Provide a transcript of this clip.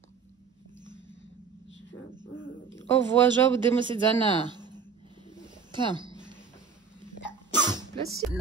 O vuwa zwavhuḓi musidzana. Come. Bless you.